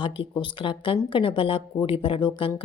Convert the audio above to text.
ಭಾಗ್ಯಕ್ಕೋಸ್ಕರ ಕಂಕಣ ಬಲ ಕೂಡಿ ಬರಲು ಕಂಕಣ.